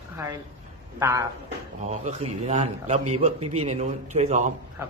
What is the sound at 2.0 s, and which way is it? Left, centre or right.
A man's voice, right.